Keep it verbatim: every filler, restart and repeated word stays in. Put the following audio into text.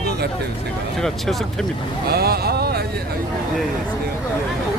것 같아요, 제가. 제가 최석태입니다. 아, 아, 예, 아이고, 예, 예. 예.